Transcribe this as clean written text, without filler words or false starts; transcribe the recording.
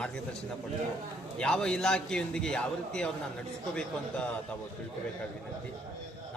ಮಾರ್ಗದರ್ಶನ ಪಡೆದು ಯಾವ ಇಲಾಖೆಯೊಂದಿಗೆ ಯಾವ ರೀತಿ ಅವ್ರನ್ನ ನಡೆಸ್ಕೋಬೇಕು ಅಂತ ತಾವು ತಿಳ್ಕೋಬೇಕಾಗಿ ವಿನಂತಿ.